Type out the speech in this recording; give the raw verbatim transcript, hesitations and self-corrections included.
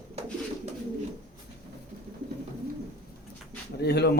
আর এই হলো।